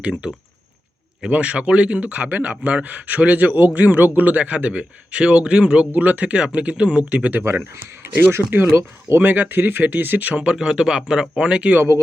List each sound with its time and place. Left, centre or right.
0.0 s a man's voice: centre
8.4 s a man's voice: centre
8.7 s speech: right
9.2 s speech: right
10.4 s a man's voice: centre